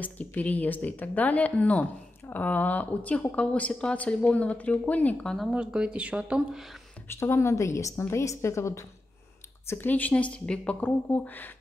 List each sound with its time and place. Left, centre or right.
0.3 s speech: left
5.5 s speech: centre
6.5 s speech: centre
7.1 s a woman's voice: left
9.8 s speech: left